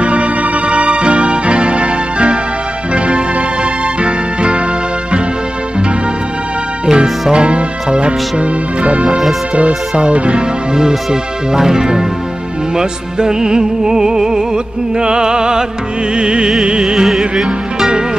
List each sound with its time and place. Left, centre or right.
0.0 s music: right
6.9 s music: right
10.1 s speech: right
10.7 s music: centre
16.9 s music: centre